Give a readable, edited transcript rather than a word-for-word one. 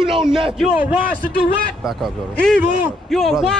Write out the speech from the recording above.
You know nothing. You are wise to do what? Back up, brother. Evil. You are wise.